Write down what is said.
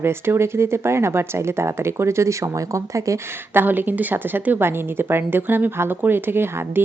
রেস্টেও রেখে দিতে পারেন, আবার চাইলে তাড়াতাড়ি করে যদি সময় কম থাকে তাহলে কিন্তু সাথে সাথেও বানিয়ে নিতে পারেন। দেখুন আমি ভালো করে এটাকে হাত দিয়ে